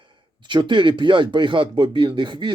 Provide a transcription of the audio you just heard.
4-5 бригад мобільних військ.